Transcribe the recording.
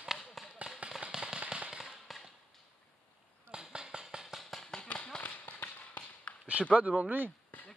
Je sais pas, demande-lui.